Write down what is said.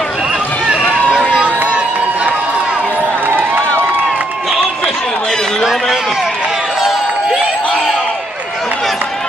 Gone fishing, ladies and gentlemen. Yeehaw!